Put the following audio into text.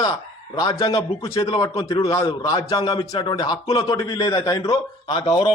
రాజ్యాంగ బుక్ చేతిలో పట్టుకొని తిరుగుడు కాదు, రాజ్యాంగం ఇచ్చినటువంటి హక్కులతోటి వీళ్ళు ఏదైతే అయినరో ఆ గౌరవం.